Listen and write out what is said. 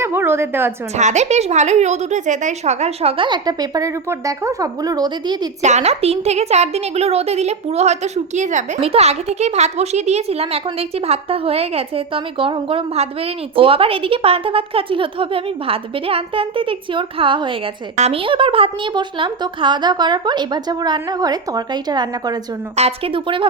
যাবো রোদে দেওয়ার জন্য। ছাদে বেশ ভালোই রোদ উঠেছে, তাই সকাল সকাল একটা পেপারের উপর দেখো সবগুলো রোদে দিয়ে দিচ্ছি। টানা 3 থেকে 4 দিন এগুলো রোদে দিলে পুরো হয়তো শুকিয়ে যাবে। আমি তো আগে থেকেই ভাত বসিয়ে দিয়েছিলাম, এখন দেখছি ভাতটা হয়ে গেছে, তো আমি গরম গরম ভাত বেড়ে নিচ্ছি। ও আবার এদিকে পান্তা ভাত খাচ্ছিল, তবে আমি ভাত বেড়ে আনতে আনতে দেখছি ওর খাওয়া হয়ে গেছে। আমিও এবার ভাত নিয়ে বসলাম। তো খাওয়া দাওয়া করার পর এবার যাবো রান্নাঘরে তরকারিটা রান্না করার জন্য। আজকে দুপুরে।